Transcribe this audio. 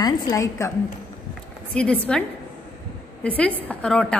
Like see this one, this is rota.